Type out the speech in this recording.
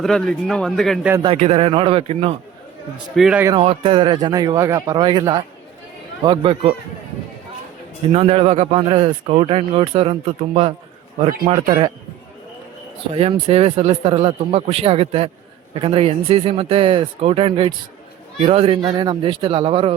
ಅದರಲ್ಲಿ ಇನ್ನೂ 1 ಗಂಟೆ ಅಂತ ಹಾಕಿದ್ದಾರೆ, ನೋಡ್ಬೇಕು. ಇನ್ನೂ ಸ್ಪೀಡಾಗೇನೋ ಹೋಗ್ತಾ ಇದ್ದಾರೆ ಜನ ಇವಾಗ, ಪರವಾಗಿಲ್ಲ, ಹೋಗ್ಬೇಕು. ಇನ್ನೊಂದು ಹೇಳ್ಬೇಕಪ್ಪ ಅಂದರೆ, scout and guides ಅವರಂತೂ ತುಂಬ ವರ್ಕ್ ಮಾಡ್ತಾರೆ, ಸ್ವಯಂ ಸೇವೆ ಸಲ್ಲಿಸ್ತಾರಲ್ಲ, ತುಂಬ ಖುಷಿ ಆಗುತ್ತೆ. ಯಾಕಂದರೆ NCC ಮತ್ತು scout and guides ಇರೋದ್ರಿಂದನೇ ನಮ್ಮ ದೇಶದಲ್ಲಿ ಹಲವಾರು.